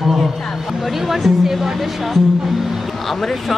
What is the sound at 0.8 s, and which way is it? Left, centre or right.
Speech, centre.